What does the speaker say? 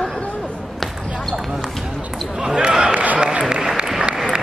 刷球。